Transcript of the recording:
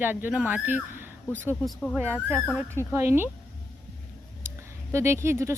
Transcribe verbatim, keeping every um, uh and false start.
যার জন্য মাটি উস্কো খুস্কো হয়ে আছে, এখনও ঠিক হয়নি। তো দেখি দুটো।